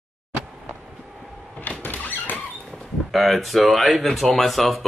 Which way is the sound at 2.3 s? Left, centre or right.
Left.